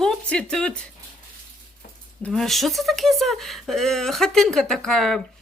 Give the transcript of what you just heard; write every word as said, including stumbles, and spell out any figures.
Хлопці тут. Думаю, що це таке за е, хатинка така?